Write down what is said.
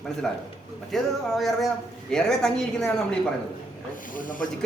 മനസ്സിലായോ? മറ്റേത് എയർവേ തങ്ങിയിരിക്കുന്നതാണ് നമ്മൾ ഈ പറയുന്നത്. നമ്മൾ.